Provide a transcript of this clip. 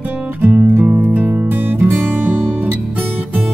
(no speech)